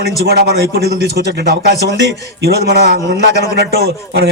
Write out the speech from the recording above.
నుంచి కూడా మనం ఎక్కువ నిధులు తీసుకొచ్చేటువంటి అవకాశం ఉంది. ఈ రోజు మనం ఇందాక అనుకున్నట్టు మనం.